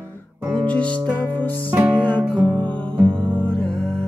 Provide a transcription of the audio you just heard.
Onde está você agora?